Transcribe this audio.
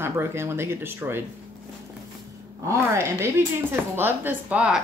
Not broken when they get destroyed. All right, and Baby James has loved this box.